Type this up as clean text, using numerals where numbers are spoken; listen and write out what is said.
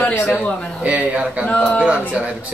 Radio vielä huomenna. Ei ainakaan No virallisia lähetyksiä.